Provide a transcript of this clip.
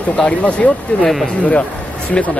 とかありますよっていうのはやっぱりそれは示さない。